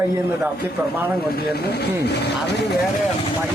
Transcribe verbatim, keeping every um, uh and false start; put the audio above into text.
കയ്യിൽ നിന്ന് തപ്പി പ്രമാണം കൊണ്ടുചെന്ന് അവര് വേറെ.